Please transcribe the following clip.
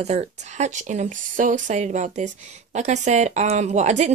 Touch, and I'm so excited about this. Like I said, well, I didn't.